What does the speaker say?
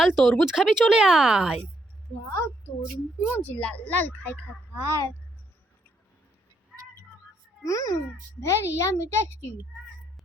তরমুজ খাবি, চলে আয়। ওয়াও, তরমুজ লাল লাল, খাই খাই খাই। Very yummy, tasty.